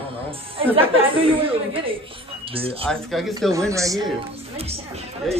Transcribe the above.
I don't know. Exactly. I knew you weren't gonna get it. Dude, I can still win right here. No, you can't. Yeah.